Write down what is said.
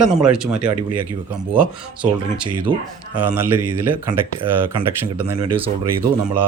നമ്മൾ അഴിച്ചു മാറ്റി അടിപൊളിയാക്കി വെക്കാൻ പോവുക. സോൾഡറിങ് ചെയ്തു, നല്ല രീതിയിൽ കണ്ടക്ഷൻ കിട്ടുന്നതിന് വേണ്ടി സോൾഡർ ചെയ്തു. നമ്മൾ.